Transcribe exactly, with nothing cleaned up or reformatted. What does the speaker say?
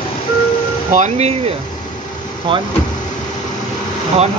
Horn भी है, horn horn.